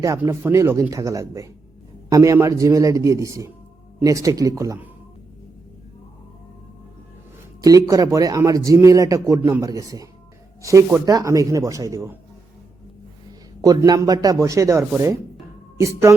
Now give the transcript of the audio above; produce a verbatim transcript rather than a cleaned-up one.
আপনার ফোনে log in থাকা লাগবে। আমি আমার জিমেল আইডি দিয়ে দিছি। নেক্সটে ক্লিক করলাম। ক্লিক করার পরে আমার জিমেল একটা কোড নাম্বার গেছে, সেই কোডটা আমি এখানে বসাই দেব। কোড নাম্বারটা বসিয়ে দেওয়ার পরে স্ট্রং।